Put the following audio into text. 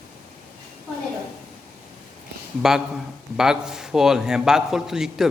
15। ভাগফল, হ্যাঁ ভাগফল তো লিখতে হবে।